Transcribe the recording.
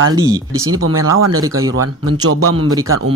Di sini pemain lawan dari Kairouan mencoba memberikan